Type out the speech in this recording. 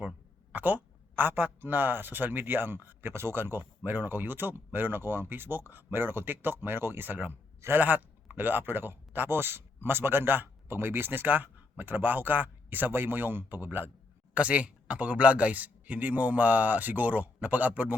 Ako, apat na social media ang pinapasukan ko. Mayroon akong YouTube, mayroon akong Facebook, mayroon akong TikTok, mayroon akong Instagram. Sa lahat, nag-upload ako. Tapos, mas maganda, pag may business ka, may trabaho ka, isabay mo yung pagbablog. Kasi, ang pagbablog guys, hindi mo masiguro na pag-upload mo.